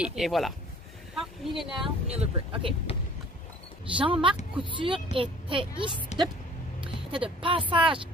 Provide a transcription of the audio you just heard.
Et voilà. Parc millénaire Miller Brick. OK. Jean-Marc Couture était ici, était de passage.